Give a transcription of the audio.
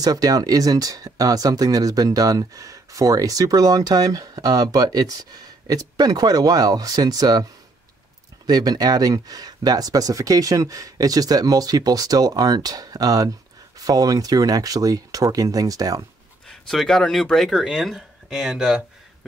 Stuff down isn't something that has been done for a super long time, but it's been quite a while since they've been adding that specification. It's just that most people still aren't following through and actually torquing things down. So we got our new breaker in, and we